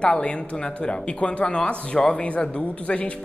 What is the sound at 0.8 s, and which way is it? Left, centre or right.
A man's voice, left.